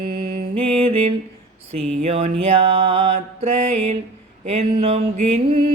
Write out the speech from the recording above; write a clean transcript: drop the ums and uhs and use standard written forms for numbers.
സിയോൻ യാത്രയിൽ എന്നും.